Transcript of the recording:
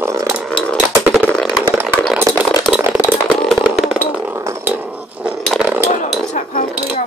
Oh, the tap power coming out.